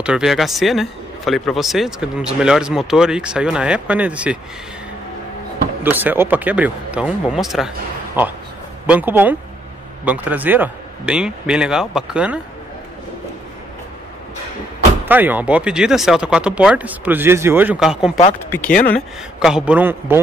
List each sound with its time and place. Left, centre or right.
0.0 s a man's voice: centre
5.9 s a man's voice: centre
8.8 s a man's voice: centre
15.0 s a man's voice: centre
18.7 s speech: left
18.9 s a man's voice: centre